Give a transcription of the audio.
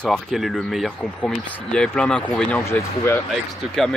Savoir quel est le meilleur compromis, parce qu'il y avait plein d'inconvénients que j'avais trouvé avec cette caméra.